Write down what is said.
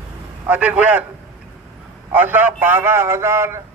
अधिक व्याज असा 12,000.